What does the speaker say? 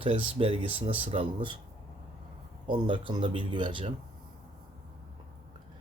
Tez belgesi nasıl alınır? Onun hakkında bilgi vereceğim.